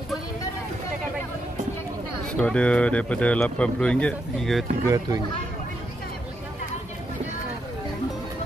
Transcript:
So ada daripada RM80 hingga RM300.